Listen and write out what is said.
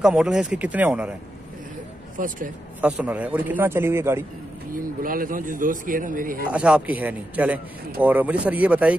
का मॉडल है, इसके कितने ओनर हैं? फर्स्ट है। फर्स्ट ओनर है। और ये कितना चली हुई है गाड़ी? ये बुला लेता हूँ, जिस दोस्त की है ना, मेरी है। अच्छा, आपकी है नहीं, चलें। और मुझे सर ये बताइए।